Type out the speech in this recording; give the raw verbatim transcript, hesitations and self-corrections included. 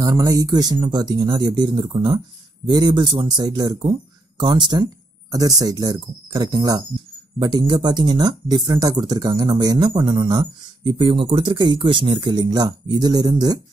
நார்மலாக ஈக்குவேஷன் பார்த்தீங்கன்னா அது எப்படி இருந்திருக்கும்னா வேரியபிள்ஸ் ஒன் சைடில் இருக்கும், கான்ஸ்டன்ட் அதர் சைடில் இருக்கும், கரெக்டுங்களா? பட் இங்கே பார்த்தீங்கன்னா டிஃப்ரெண்ட்டாக கொடுத்துருக்காங்க. நம்ம என்ன பண்ணணும்னா இப்போ இவங்க கொடுத்துருக்க ஈக்குவேஷன் இருக்கு இல்லைங்களா, இதிலிருந்து